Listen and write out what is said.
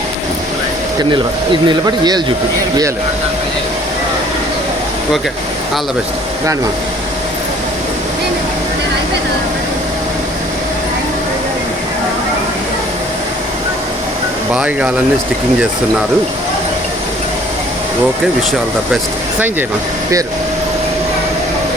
ఇక్కడ నిలబడి, ఇది నిలబడి ఏలు చూపి, ఏలు. Okay, all the best. రాండి మా. బాయ్ కావాలని స్టిక్కింగ్ చేస్తున్నారు. Okay, wish all the best. Sign చేయమా పేరు.